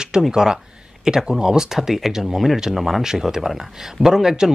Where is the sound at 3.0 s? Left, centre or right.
Centre.